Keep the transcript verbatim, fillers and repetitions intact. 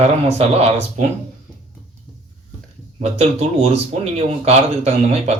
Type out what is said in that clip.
கரம் மசாலா அரை ஸ்பூன், வத்தல் தூள் ஒரு ஸ்பூன். நீங்கள் உங்கள் காரத்துக்கு தகுந்த மாதிரி பார்த்து.